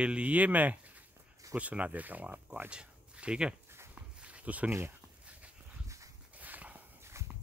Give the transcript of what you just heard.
लिए मैं कुछ सुना देता हूँ आपको आज, ठीक है? तो सुनिए।